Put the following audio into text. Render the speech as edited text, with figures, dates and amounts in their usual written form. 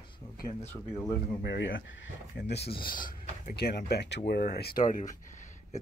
So again, this would be the living room area, and this is, again, I'm back to where I started.